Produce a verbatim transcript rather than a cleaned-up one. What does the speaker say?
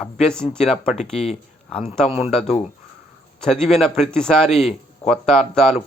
అభ్యసించినప్పటికీ అంతం ఉండదు. చదివిన ప్రతిసారి కొత్త అర్థాలు.